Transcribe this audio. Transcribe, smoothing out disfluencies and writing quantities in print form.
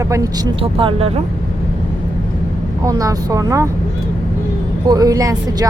Arabanın içini toparlarım. Ondan sonra bu öğlen sıcağı.